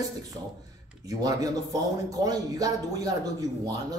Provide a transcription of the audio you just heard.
So you want to be on the phone and calling, you got to do what you got to do if you want.